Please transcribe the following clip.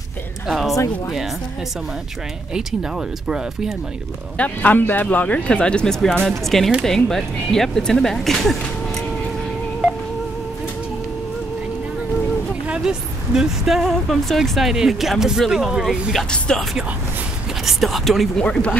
I was like, why is that? Yeah, It's so much, right? $18, bruh, if we had money to blow. Yep, I'm a bad vlogger because I just missed Brianna scanning her thing, but yep, it's in the back. We have this stuff. I'm so excited. I'm really hungry. We got the stuff, you all. We got the stuff. Don't even worry about